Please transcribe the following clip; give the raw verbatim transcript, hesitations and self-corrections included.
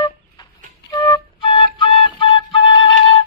(no speech)